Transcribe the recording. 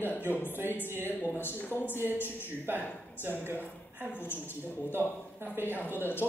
的永绥街，我们是封街去举办整个汉服主题的活动，那非常多的周。